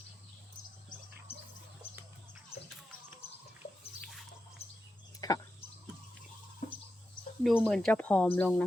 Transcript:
ค่ะ ดูเหมือนจะผอมลงนะ